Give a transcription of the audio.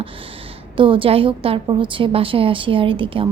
তো যাই হোক, তারপর হচ্ছে বাসায় আসি। আর এদিকে।